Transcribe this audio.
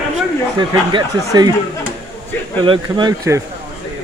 See if we can get to see the locomotive.